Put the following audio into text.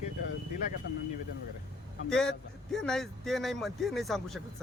दिला का त्यांना निवेदन वगैरे? ते नाही सांगू शकत.